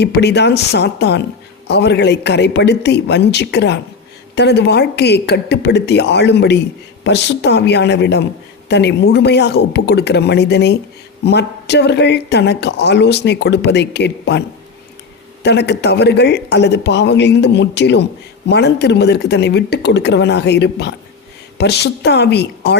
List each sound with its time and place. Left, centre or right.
0.0 s speech: left
15.4 s speech: left